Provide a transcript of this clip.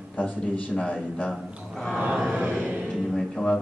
다스리시나이다. 주님의 평화가.